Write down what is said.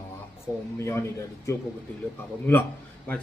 ခီပညီန့ၣ်ဒီး တကၠိဖိကတုၤလၢဖးဖီမုၢ်လီၤ. ဘၣ်